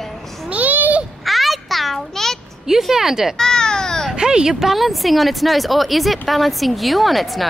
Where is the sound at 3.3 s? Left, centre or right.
Centre.